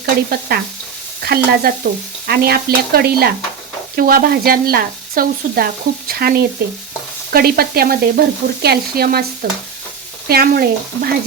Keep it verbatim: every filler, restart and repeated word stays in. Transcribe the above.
कढीपत्ता खाल्ला जातो आणि आपल्या कढीला किंवा भाज्यांना चवसुद्धा खूप छान येते. कढीपत्त्यामध्ये भरपूर कॅल्शियम असतं, त्यामुळे भाजी.